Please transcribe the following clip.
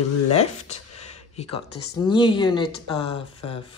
Left, you got this new unit of